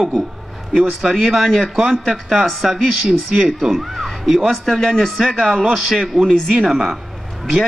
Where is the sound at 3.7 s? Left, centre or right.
Centre.